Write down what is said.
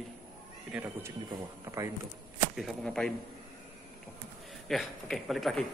Ini ada kucing di bawah. Ngapain tuh? Oke, kamu ngapain? Ya, oke, balik lagi.